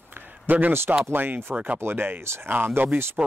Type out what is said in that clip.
They're going to stop laying for a couple of days. They'll be